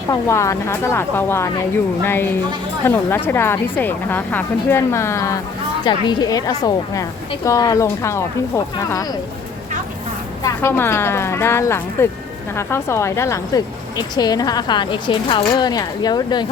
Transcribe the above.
ปาวานนะคะ ตลาดปาวานเนี่ยอยู่ในถนนรัชดาภิเษกนะคะ หากเพื่อนๆมาจาก BTS อโศกเนี่ยก็ลงทางออกที่ 6 นะคะ เข้ามาด้านหลังตึกนะคะ เข้าซอยด้านหลังตึก Exchange นะคะ อาคาร Exchange Tower เนี่ยเลี้ยวเดิน